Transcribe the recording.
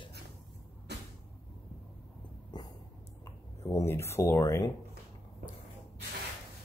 It will need flooring.